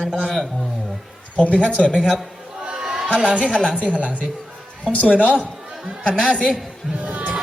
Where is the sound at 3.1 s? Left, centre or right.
Right.